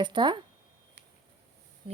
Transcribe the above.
చేస్తా.